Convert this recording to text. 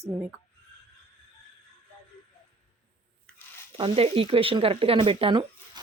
మీకు. అంతే, ఈక్వేషన్ కరెక్ట్గానే పెట్టాను.